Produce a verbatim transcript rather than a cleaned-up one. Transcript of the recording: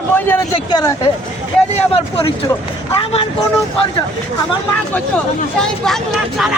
বইনের দেখে রাখে, এটাই আমার পরিচয়, আমার কোনো পরিচয়। আমার মা কইতো এই বাংলা সারা।